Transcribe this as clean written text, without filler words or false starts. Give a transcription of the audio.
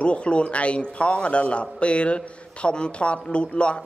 រស់ខ្លួនឯងផង ដល់ពេលធំធាត់លូតលាស់។